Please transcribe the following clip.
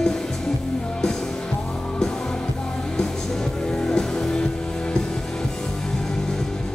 Between us on our guided trail.